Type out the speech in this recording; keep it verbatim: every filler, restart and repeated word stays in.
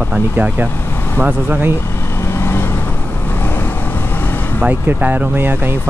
पता नहीं क्या क्या। मैं सोचा कहीं बाइक के टायरों में या कहीं।